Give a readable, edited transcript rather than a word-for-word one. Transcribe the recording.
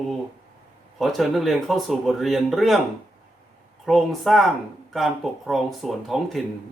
ขอเชิญนักเรียนเข้าสู่บทเรียนเรื่อง โครงสร้างการปกครองส่วนท้องถิ่น